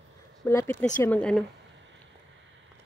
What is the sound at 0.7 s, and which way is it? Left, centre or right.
Speech, left.